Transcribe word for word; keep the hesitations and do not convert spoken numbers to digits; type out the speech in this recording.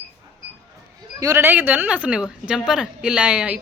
ಇವ್ರು ರೆಡಿ ಆಗಿದ್ವೇನು ನಸ್ರು ನೀವು ಜಂಪರ್ ಇಲ್ಲ.